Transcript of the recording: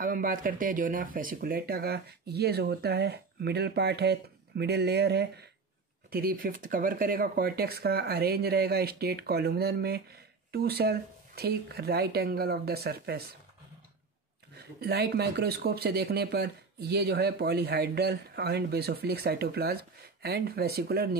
अब हम बात करते हैं जोना फेसिकुलेटा का। ये जो होता है मिडल पार्ट है, मिडल लेयर है, 3/5 कवर करेगा कॉर्टेक्स का, अरेंज रहेगा स्ट्रेट कॉलमनर में, 2 cell thick right angle of the surface. Light microscope से देखने पर ये जो है polyhedral and basophilic cytoplasm and vesicular।